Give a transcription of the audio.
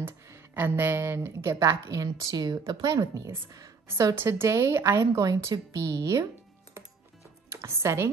And then get back into the plan with me's. So today I am going to be setting